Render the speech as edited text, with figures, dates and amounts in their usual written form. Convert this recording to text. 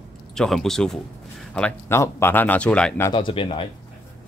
就很不舒服。好来，然后把它拿出来，拿到这边来。